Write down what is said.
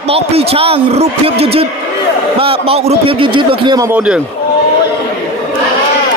បោកពីឆាងរូបភាពយឺតយឺតបាទបោករូបភាពយឺតយឺតដូចគ្នាបងប្អូនយើង។